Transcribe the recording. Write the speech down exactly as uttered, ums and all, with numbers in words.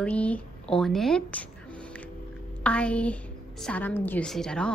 Own it. I seldom use it at all.